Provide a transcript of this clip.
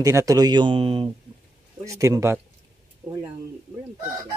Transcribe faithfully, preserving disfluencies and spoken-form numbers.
Hindi natuloy yung Walang, steam bath. Walang, walang problema.